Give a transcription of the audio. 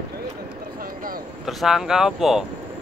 Tersangka. Tersangka apa?